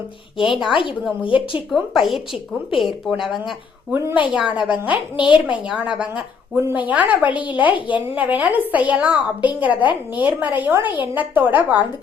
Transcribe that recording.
ஏன்னா இவங்க முயற்சிக்கும் பயிற்சிக்கும் பேர் போனவங்க, உண்மையானவங்க, நேர்மையானவங்க. உண்மையான வழியில என்ன வேணாலும் செய்யலாம் அப்படிங்கிறத நேர்மறையான எண்ணத்தோட வாழ்ந்து.